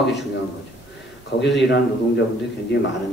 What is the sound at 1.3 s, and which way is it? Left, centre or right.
Speech, left.